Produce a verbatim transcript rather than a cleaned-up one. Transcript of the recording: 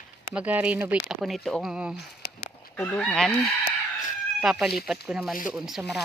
Mag-renovate ako nitong kulungan. Papalipat ko naman doon sa marami.